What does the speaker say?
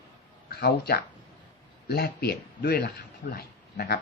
เขาจะ แลกเปลี่ยนด้วยราคาเท่าไหร่นะครับ